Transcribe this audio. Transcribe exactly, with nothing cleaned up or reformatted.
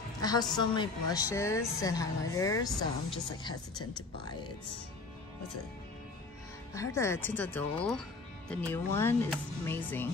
I have so many blushes and highlighters, so I'm just like hesitant to buy it. What's it? I heard the Teint Idole, the new one, is amazing.